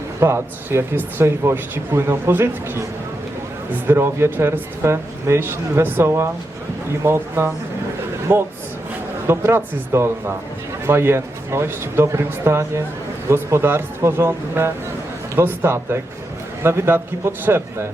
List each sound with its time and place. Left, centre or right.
0.2 s a man's voice: right